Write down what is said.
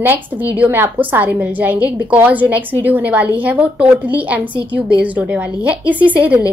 Next video में आपको सारे मिल जाएंगे, because जो नेक्स्ट वीडियो होने वाली है वो totally MCQ based होने वाली है, इसी से रिलेटेड।